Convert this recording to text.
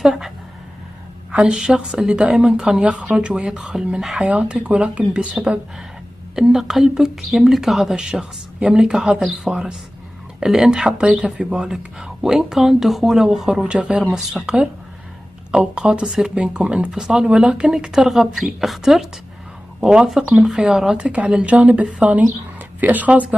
عن الشخص اللي دائما كان يخرج ويدخل من حياتك، ولكن بسبب أن قلبك يملك هذا الشخص، يملك هذا الفارس اللي أنت حطيته في بالك، وإن كان دخوله وخروجه غير مستقر، أوقات يصير بينكم انفصال، ولكنك ترغب فيه. اخترت وواثق من خياراتك. على الجانب الثاني في أشخاص.